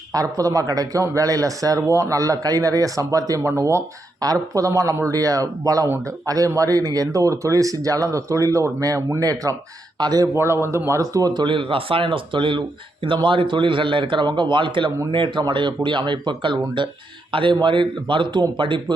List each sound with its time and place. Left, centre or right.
0.1 s speech: right
4.2 s speech: right
10.0 s speech: right
10.3 s a man's voice: right
11.4 s speech: right